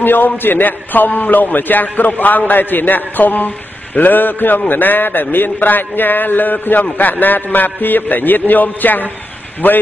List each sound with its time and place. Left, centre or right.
0.0 s a man's voice: left